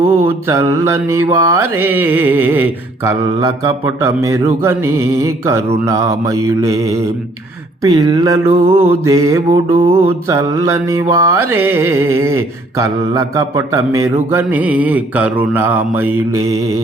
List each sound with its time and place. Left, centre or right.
0.4 s mantra: centre
8.5 s music: right
9.0 s mantra: centre
9.5 s music: right
10.2 s mantra: centre